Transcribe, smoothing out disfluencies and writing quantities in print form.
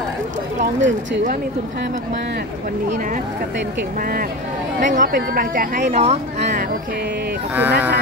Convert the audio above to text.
รองหนึ่งถือว่ามีคุณค่ามากๆ วันนี้นะกระเตนเก่งมาก แม่เงาะเป็นกำลังใจให้เนาะโอเค ขอบคุณนะคะ